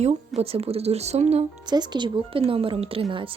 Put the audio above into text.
Бо це буде дуже сумно. Це скетчбук під номером 13.